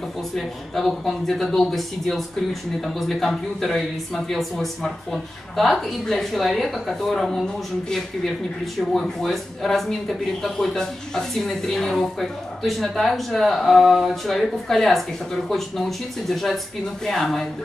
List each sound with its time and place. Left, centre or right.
0.4 s speech: centre